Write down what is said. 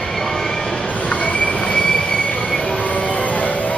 (no speech)